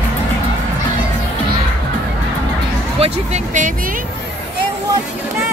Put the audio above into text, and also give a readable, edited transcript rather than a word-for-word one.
What'd you think, baby? It was